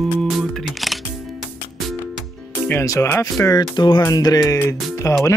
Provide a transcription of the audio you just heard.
3. Yan, so after 200,